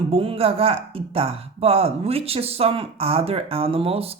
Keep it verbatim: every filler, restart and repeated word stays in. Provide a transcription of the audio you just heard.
뭔가가 있다. But which some other animals.